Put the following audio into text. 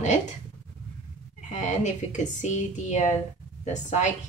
it. And if you could see the side